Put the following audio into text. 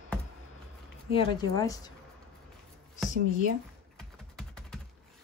Я родилась в семье.